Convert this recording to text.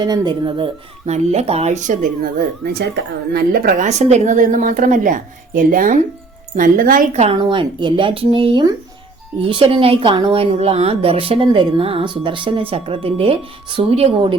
തരുന്നത്, നല്ല കാഴ്ച തരുന്നത് എന്ന് വെച്ചാൽ നല്ല പ്രകാശം തരുന്നത് എന്ന് മാത്രമല്ല, എല്ലാം നല്ലതായി കാണുവാൻ, എല്ലാറ്റിനെയും ഈശ്വരനായി കാണുവാനുള്ള ആ ദർശനം തരുന്ന ആ സുദർശന ചക്രത്തിന്റെ സൂര്യകോടി.